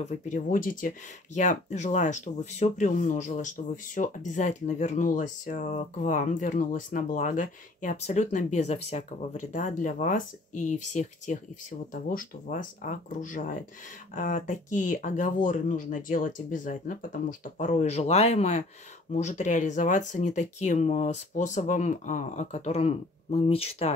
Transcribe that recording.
Вы переводите. Я желаю, чтобы все приумножилось, чтобы все обязательно вернулось к вам, вернулось на благо и абсолютно безо всякого вреда для вас и всех тех, и всего того, что вас окружает. Такие оговоры нужно делать обязательно, потому что порой желаемое может реализоваться не таким способом, о котором мы мечтали.